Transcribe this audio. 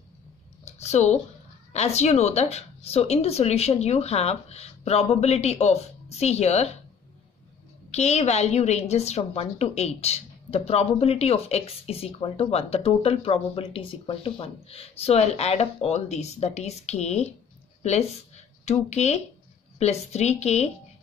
So as you know that, so in the solution you have probability of, see here, k value ranges from 1 to 8. The probability of x is equal to 1. The total probability is equal to 1. So I'll add up all these, that is k plus 2k plus 3k.